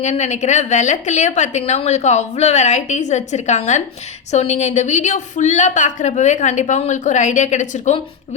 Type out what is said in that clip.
நினைக்கிறேன். விளக்குலேயே பார்த்தீங்கன்னா உங்களுக்கு அவ்வளோ வெரைட்டிஸ் வச்சுருக்காங்க. ஸோ நீங்கள் இந்த வீடியோ ஃபுல்லாக பார்க்குறப்பவே கண்டிப்பாக உங்களுக்கு ஒரு ஐடியா கிடச்சிருக்கும்.